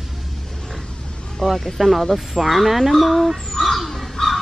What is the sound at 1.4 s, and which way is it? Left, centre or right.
Speech, centre.